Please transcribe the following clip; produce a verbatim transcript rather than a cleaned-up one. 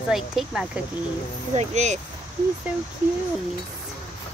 He's like, take my cookies. He's like this. He's so cute.